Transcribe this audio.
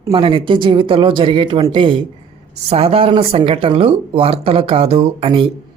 మన నిత్య జీవితంలో జరిగేటువంటి సాధారణ సంఘటనలు వార్తలు కాదు అని.